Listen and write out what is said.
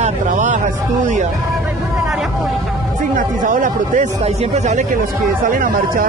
Trabaja, estudia. Soy funcionaria pública. Estigmatizado la protesta y siempre se habla que los que salen a marchar.